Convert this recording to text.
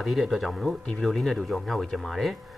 သေးတဲ့အတွက်ကြောင့်မလို့ဒီဗီဒီယိုလေးနဲ့တူကျွန်တော်မျှဝေချင်ပါတယ်။